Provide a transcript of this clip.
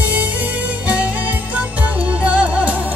你会阁转来。